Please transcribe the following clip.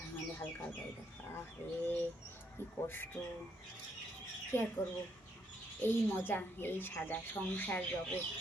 ভাঙালে হালকা হালকা। এই দেখো, আরে কি কষ্ট, কি আর করবো, এই মজা, এই সাজা, সংসার জগৎ।